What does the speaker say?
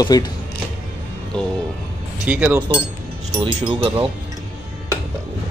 It. तो ठीक है दोस्तों, स्टोरी शुरू कर रहा हूँ। पता नहीं।